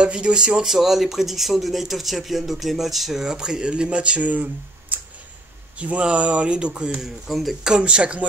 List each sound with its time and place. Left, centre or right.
0.0 s speech: centre
0.7 s speech: centre; by 6.9 s right
7.0 s speech: centre
7.6 s speech: centre